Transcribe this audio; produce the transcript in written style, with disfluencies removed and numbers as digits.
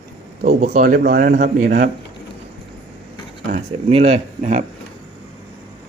ตัวอุปกรณ์เรียบร้อยแล้วนะครับนี่นะครับ เสร็จแบบนี้เลยนะครับ